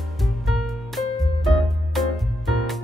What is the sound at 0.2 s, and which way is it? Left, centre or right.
Music, centre.